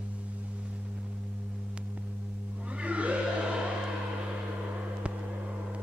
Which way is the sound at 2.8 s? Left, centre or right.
Right.